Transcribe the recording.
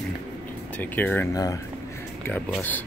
Take care and God bless.